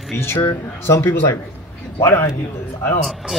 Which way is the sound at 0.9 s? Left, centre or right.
Left.